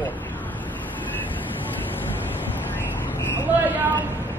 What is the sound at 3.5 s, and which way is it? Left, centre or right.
Speech, right.